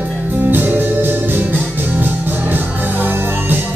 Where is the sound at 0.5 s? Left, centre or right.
Right.